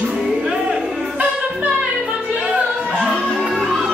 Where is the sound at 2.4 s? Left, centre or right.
Right.